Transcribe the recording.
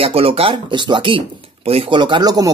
A colocar esto aquí. Podéis colocarlo como